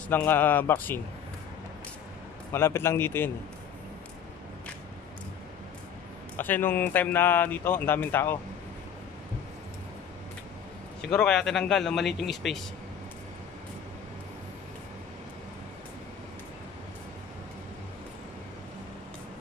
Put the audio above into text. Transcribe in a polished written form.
Ng vaccine. Malapit lang dito yun eh. Kasi nung time na dito, ang daming tao. Siguro kaya tinanggal, maliit yung space.